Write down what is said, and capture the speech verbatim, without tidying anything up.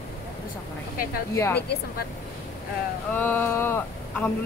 Terus apa lagi? Oke, kalau Iya. Niki sempat uh, Uh, alhamdulillah.